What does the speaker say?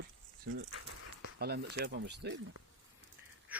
Şimdi halen de şey yapmamışız değil mi?